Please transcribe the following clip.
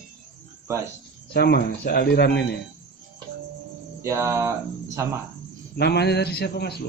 Bass. Sama sealiran ini. Ya sama. Namanya tadi siapa, Mas?